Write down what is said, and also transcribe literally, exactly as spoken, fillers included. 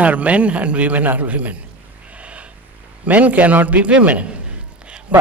Are men and women are women. Men cannot be women.